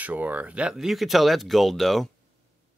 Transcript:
Sure. That you could tell that's gold though.